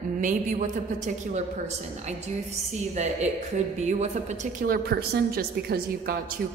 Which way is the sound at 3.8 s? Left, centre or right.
Right.